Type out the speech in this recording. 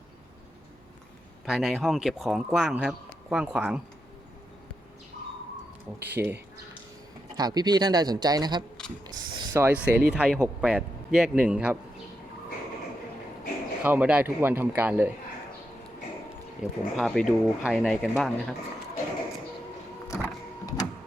ภายในห้องเก็บของกว้างครับ กว้างขวาง โอเค หากพี่ๆท่านใดสนใจนะครับ ซอยเสรีไทย 68 แยก 1 ครับ เข้ามาได้ทุกวันทำการเลย เดี๋ยวผมพาไปดูภายในกันบ้างนะครับ